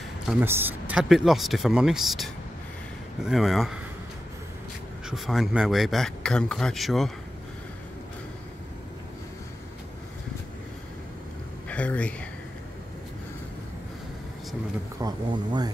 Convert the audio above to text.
I'm a tad bit lost, if I'm honest. But there we are. I shall find my way back, I'm quite sure. Perry. Some of them are quite worn away.